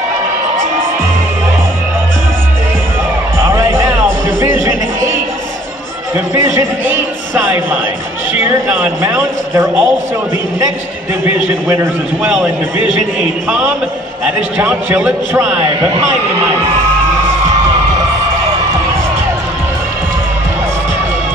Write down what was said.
All right, now, Division 8. Division 8 sideline. Cheer non-mounts. They're also the next division winners as well in Division 8 Pom. That is Chowchilla Tribe, Mighty Mite.